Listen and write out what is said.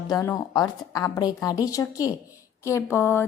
શબ્દનો અર્થ આપણે કાઢી શકીએ કે પ.